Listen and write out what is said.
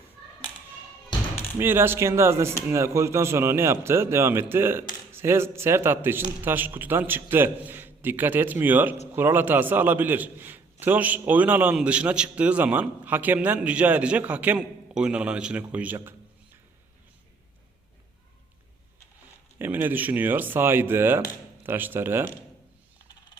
Miraç kendi haznesine koyduktan sonra ne yaptı? Devam etti. Sert attığı için taş kutudan çıktı. Dikkat etmiyor. Kural hatası alabilir. Taş oyun alanının dışına çıktığı zaman hakemden rica edecek. Hakem oyun alanının içine koyacak. Emine düşünüyor. Saydı taşları.